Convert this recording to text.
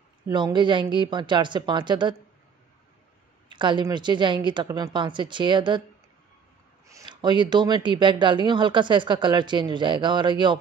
लौंगे जाएंगी 4 से 5 अदद, काली मिर्चें जाएंगी तकरीबन 5 से 6 अदद। और ये 2 मैं टी बैग डाल रही हूँ, हल्का सा इसका कलर चेंज हो जाएगा। और ये।